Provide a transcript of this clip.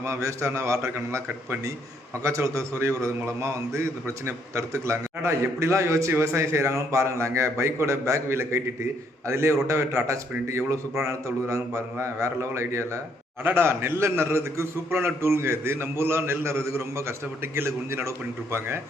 வேஸ்ட்டான water கேனெல்லாம் cut பண்ணி மக்காச்சோளத்தை சொறி விடுறது மூலமாக வந்து இந்த பிரச்சனையை தடுத்துக்கலாங்க. அடா எப்படிலாம் யோசிச்சு விவசாயம் செய்கிறாங்கன்னு பாருங்களாங்க. பைக்கோட பேக் வீலை கட்டிட்டு அதிலே ரொட்டவேட்டர் அட்டாச் பண்ணிட்டு எவ்வளோ சூப்பரான நிலத்தை உழுகுறாங்கன்னு பாருங்களேன். வேற லெவல் ஐடியாவில். அடடா நெல்லை நடுறதுக்கு சூப்பரான டூலுங்க இது. நம்ம ஊர்லாம் நெல் நடுறதுக்கு ரொம்ப கஷ்டப்பட்டு கீழே குனிஞ்சு நடவு பண்ணிட்டு இருப்பாங்க.